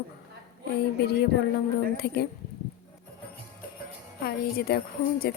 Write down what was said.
এই বেরিয়ে পড়লাম রুম থেকে। আর এই যে দেখো, যেতে।